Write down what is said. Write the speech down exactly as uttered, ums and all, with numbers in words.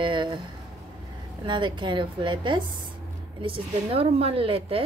Uh, another kind of lettuce. And this is the normal lettuce.